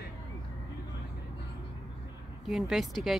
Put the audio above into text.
You investigate.